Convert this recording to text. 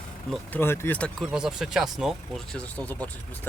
No trochę tu jest tak kurwa zawsze ciasno. Możecie zresztą zobaczyć w lusterku.